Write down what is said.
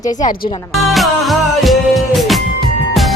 వచ్చేసి అర్జున్ అన్నమాట.